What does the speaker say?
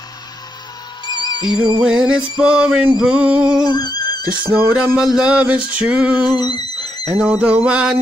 Even when it's boring, boo, just know that my love is true. And although I